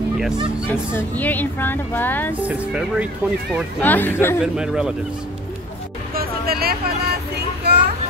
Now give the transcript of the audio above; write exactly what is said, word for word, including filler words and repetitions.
Yes. And so here in front of us. Since February twenty-fourth now, these have been my relatives. Con su teléfono cinco.